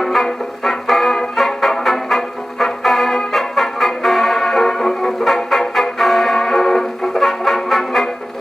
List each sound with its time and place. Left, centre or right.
0.0 s music: centre